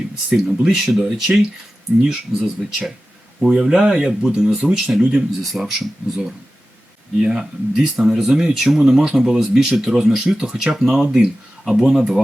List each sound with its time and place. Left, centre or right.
0.3 s speech: centre
5.4 s speech: centre